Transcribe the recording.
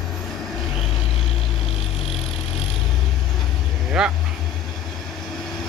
Ya.